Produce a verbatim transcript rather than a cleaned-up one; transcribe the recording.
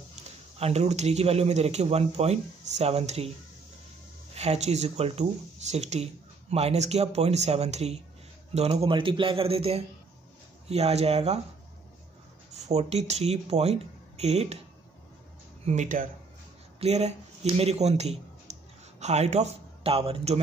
Under root three की value हमें दे रखी है one point seven three, h is equal to sixty minus किया point seven three, दोनों को मल्टीप्लाई कर देते हैं, यह आ जाएगा forty three point eight metre. Clear है? ये मेरी कौन थी? Height of tower जो मैं।